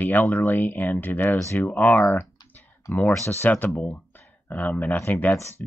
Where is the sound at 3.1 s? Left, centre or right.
Left.